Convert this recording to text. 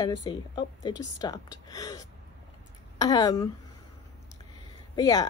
Tennessee. Oh, they just stopped. But yeah,